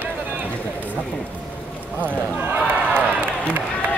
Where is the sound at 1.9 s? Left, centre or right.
Right.